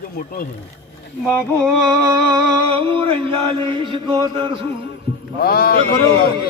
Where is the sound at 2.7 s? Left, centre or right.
Centre.